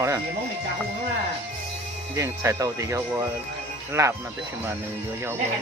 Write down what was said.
Yeej txhais tau tias yog ua laj no tab sis mas nws yuav yog ua